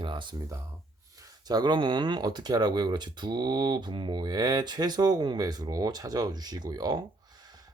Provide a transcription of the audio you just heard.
나왔습니다. 자, 그러면 어떻게 하라고요? 그렇죠. 두 분모의 최소 공배수로 찾아주시고요.